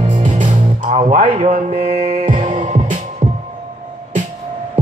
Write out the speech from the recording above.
How are your name?